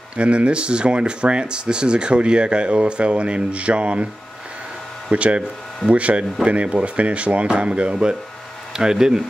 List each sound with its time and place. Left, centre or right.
0.2 s speech: right
5.1 s speech: right; by 9.2 s centre